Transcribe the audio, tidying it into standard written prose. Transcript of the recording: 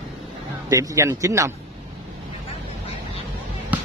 Điểm kinh doanh 9 đồng.